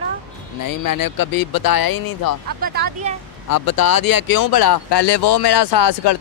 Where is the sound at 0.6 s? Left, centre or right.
Left.